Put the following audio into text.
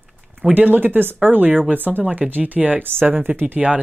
We did look at this earlier with something like a GTX 750 Ti to